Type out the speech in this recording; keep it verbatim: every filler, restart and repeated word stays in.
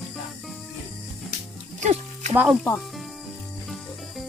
Sus, kabaog pa.